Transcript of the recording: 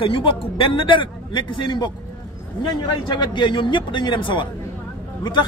Ñu bokk benn deret, nekk seeni mbokk, ñañ rey ca wet gee, ñoom ñëpp dañuy dem sawar. Lu tax?